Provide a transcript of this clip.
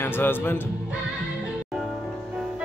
Husband.